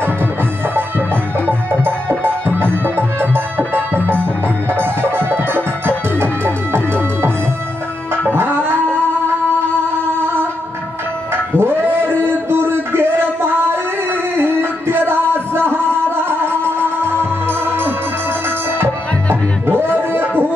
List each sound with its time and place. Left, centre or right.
1.9 s music: right
8.5 s dog: right
11.5 s a sound: right
14.3 s music: right
19.7 s music: right